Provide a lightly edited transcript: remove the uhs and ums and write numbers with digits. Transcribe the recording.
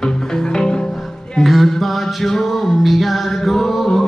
Goodbye, Joe, me gotta go.